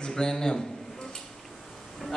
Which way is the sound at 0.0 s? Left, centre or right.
Left.